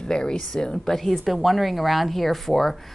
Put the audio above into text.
Very soon. But he's been wandering around here for